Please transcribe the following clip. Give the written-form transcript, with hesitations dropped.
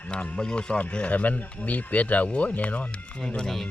นั่นบ่อยู่ซ้อนแท้ แต่มันบีเป็ดอะโว้ยแน่นอน ใหญ่กว่านี้